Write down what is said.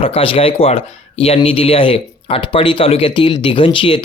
प्रकाश गायकवाड यांनी दिले आहे. आटपाडी तालुक्यातील दिघंची येथे.